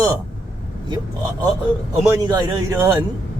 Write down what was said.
어머니가 이러이러한.